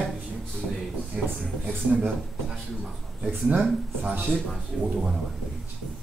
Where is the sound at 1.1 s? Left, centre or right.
Right.